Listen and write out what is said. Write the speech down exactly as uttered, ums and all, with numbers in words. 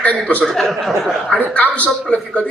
त्यांनी पसरतो आणि काम संपलं की कधी.